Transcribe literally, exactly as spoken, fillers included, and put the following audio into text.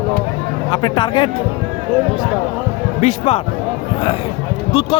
আপনার টার্গেট বিশ পার। দুধ কত?